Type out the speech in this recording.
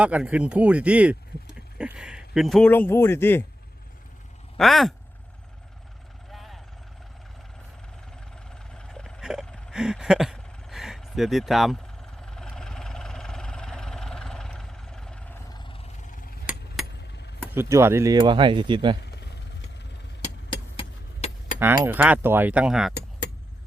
กันขึ้นภูนี่ติ ขึ้นภูลงภูนี่ติ ฮะ เดี๋ยวติดตาม สุดยอดอีหลีว่าไฮ่เสี่ยทิดไหม หางกับคาต่อยตั้งหาก